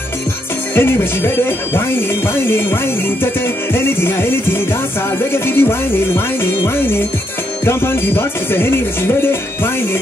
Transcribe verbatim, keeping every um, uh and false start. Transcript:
Anyway, she ready, whining, whining, whining, tete. Anything, anything, dance hall, reggae for the whining, whining, whining. Jump on the box, I say anyway, she ready, whining.